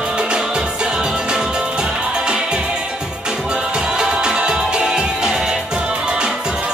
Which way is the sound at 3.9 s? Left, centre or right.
Centre.